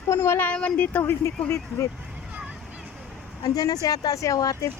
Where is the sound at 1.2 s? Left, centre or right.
Left.